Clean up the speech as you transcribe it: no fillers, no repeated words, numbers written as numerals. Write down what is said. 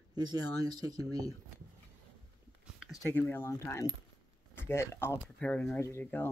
You see how long it's taking me? It's taking me a long time to get all prepared and ready to go.